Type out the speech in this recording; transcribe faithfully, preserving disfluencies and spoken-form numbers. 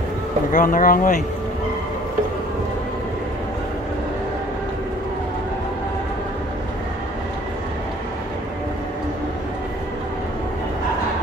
You're going the wrong way.